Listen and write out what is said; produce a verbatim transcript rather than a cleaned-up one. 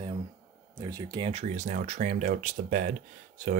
Um, there's your gantry is now trammed out to the bed. So